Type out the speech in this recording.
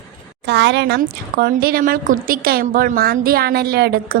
കാരണം കൊണ്ടി നമ്മൾ കുത്തിക്കഴിയുമ്പോൾ മാന്തിയാണല്ലോ എടുക്കുന്നത്.